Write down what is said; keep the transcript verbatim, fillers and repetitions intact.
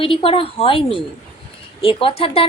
তৈরি করা হয়নি। এ কথার দ্বারা।